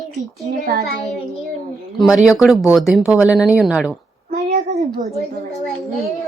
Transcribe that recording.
మరి ఒకడు బోధింపవలెనని ఉన్నాడు. మరి ఒకరు బోధింపవలెనని.